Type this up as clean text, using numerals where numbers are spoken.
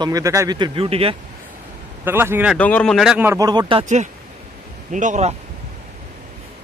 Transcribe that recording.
ତମକେ ଦେଖାଇ ଭିତରେ ଭିଉ ଟିକେ। ଦେଖଲା ସିଙ୍ଗନା ଡଙ୍ଗର ମନ ଏଡ଼େକ ମାର ବଡ଼ ବଡ଼ଟା ଅଛି। ମୁଣ୍ଡ କରା।